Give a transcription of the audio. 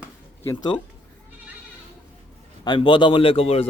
কিন্তু আমি বদ আমলে কবরে।